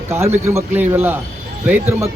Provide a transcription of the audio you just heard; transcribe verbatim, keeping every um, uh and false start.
ಕಾರ್ಮಿಕರ ಮಕ್ಕಳೇ ಇವೆಲ್ಲ, ರೈತರ ಮಕ್ಕಳು.